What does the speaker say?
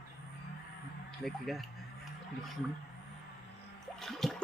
Lagi.